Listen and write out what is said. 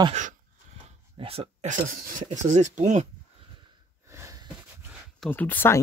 Essas espumas estão tudo saindo.